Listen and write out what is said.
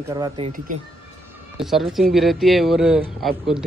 करवाते हैं, ठीक है। सर्विसिंग भी रहती है और आपको।